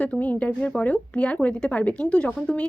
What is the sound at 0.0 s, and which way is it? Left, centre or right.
Speech, left.